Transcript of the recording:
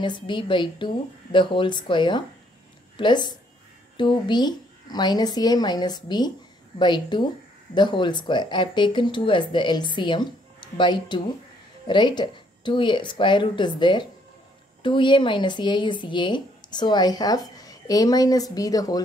Minus b by 2 the whole square plus 2b minus a minus b by 2 the whole square. I have taken 2 as the LCM by 2, right? 2a square root is there. 2a minus a is a. So I have a minus b the whole